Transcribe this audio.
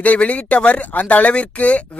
இதை வெளியிட்டவர் அந்த அளவிற்கு.